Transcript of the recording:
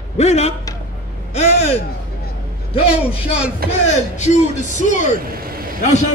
Read up. And thou shalt fall through the sword. Thou shalt.